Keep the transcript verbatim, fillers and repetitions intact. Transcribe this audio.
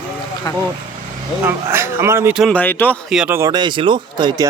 আম- আমাৰ মিথুন ভাইটো সিহঁতৰ ঘৰতে আহিছিলোঁ। তো এতিয়া।